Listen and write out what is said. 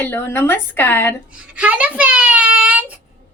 Hello, नमस्कार. Hello friends.